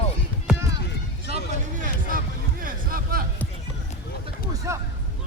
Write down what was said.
Шапа, левее, Шапа, левее, Шапа! Атакуй, Шапа!